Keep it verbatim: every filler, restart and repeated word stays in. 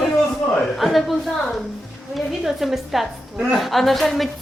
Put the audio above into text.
Його знає. Але Богдан, твоє відео — це мистецтво. А на жаль, ми.